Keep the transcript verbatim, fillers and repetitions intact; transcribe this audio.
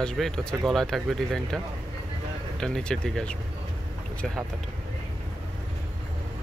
আসবে। এটা হচ্ছে গলায় থাকবে ডিজাইনটা, এটা নিচের দিকে আসবে, এটা হচ্ছে হাতাটা।